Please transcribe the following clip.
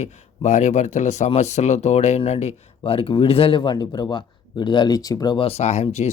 భార్య భర్తల సమస్యలు తోడై ఉండండి. వారికి విడుదల ఇవ్వండి ప్రభా. విడుదల ఇచ్చి ప్రభా సహాయం చేసి.